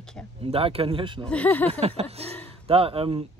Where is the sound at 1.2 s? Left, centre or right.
Centre.